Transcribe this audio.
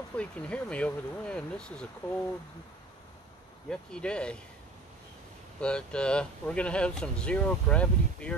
Hopefully you can hear me over the wind. This is a cold, yucky day. But we're going to have some zero gravity beer.